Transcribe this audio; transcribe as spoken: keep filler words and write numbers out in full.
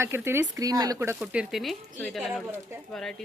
ಹಾಕಿರ್ತೀನಿ, ಸ್ಕ್ರೀನ್ ಮೇಲೂ ಕೂಡ ಕೊಟ್ಟಿರ್ತೀನಿ. ಸೊ ಇದೆಲ್ಲ ನೋಡಿ ವೆರೈಟಿ.